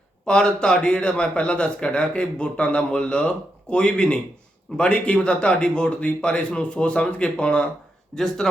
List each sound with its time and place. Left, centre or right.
0.3 s speech: centre
8.1 s speech: centre